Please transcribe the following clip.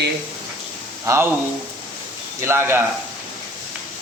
ఆవు ఇలాగా.